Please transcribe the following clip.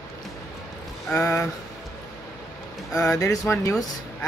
There is one news.